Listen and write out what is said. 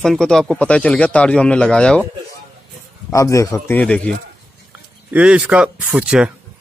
को तो आपको पता ही चल गया, तार जो हमने लगाया हो आप देख सकते हैं। ये देखिए, ये इसका स्विच है।